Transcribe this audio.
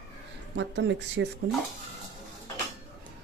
మొత్తం మిక్స్ చేసుకుని.